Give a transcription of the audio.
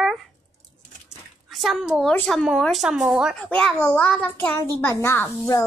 Some more, some more, some more. We have a lot of candy, but not really.